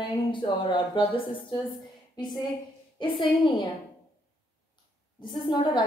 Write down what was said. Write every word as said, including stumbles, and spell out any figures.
Friends or our brother sisters, we say, "ایہہ صحیح نہیں ہے۔ This is not a right."